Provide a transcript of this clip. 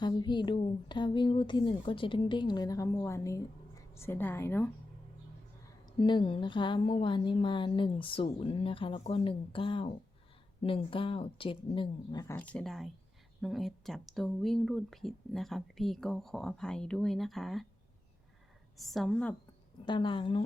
ค่ะพี่ๆดูถ้าวิ่งรูดที่1ก็จะเด้งๆเลยนะคะ เมื่อวานนี้เสียดายเนาะ1นะคะ เมื่อวานนี้มา10นะคะ แล้วก็19 1971นะคะ เสียดาย น้องแอดจับตัววิ่งรูดผิดนะคะ พี่ๆก็ขออภัยด้วยนะคะ สำหรับตารางน้อง